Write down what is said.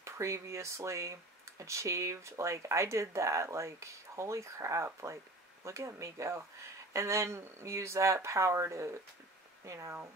previously achieved. Like, I did that. Like, holy crap. Like, look at me go. And then use that power to, you know,